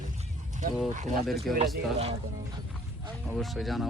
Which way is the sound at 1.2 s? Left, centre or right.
Centre.